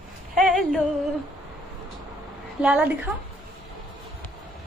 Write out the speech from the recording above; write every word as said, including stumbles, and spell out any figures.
Hello लाला दिखाओ।